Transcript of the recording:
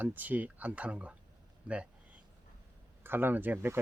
많지 않다는 거. 네. 칼라는 지금 몇 가지.